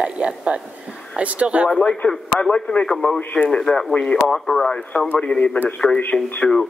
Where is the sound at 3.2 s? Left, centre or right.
Left.